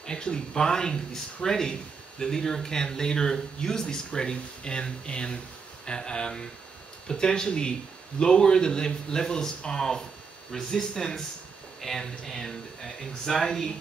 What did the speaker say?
Actually buying this credit, the leader can later use this credit and potentially lower the levels of resistance and anxiety.